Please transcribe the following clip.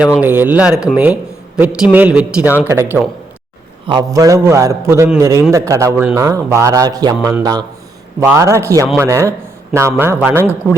அவங்க எல்லாருக்குமே வெற்றி மேல் வெற்றி தான் கிடைக்கும். அவ்வளவு அற்புதம் நிறைந்த கடவுள்னா வாராகி அம்மன் தான். வாராகி அம்மனை நாம் வணங்கக்கூடிய.